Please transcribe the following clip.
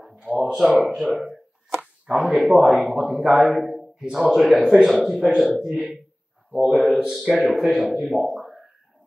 同我商量出嚟嘅。咁亦都係我點解其實我最近非常之非常之，我嘅 schedule 非常之忙。